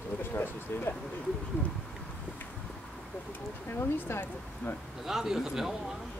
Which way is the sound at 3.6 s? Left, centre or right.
Left.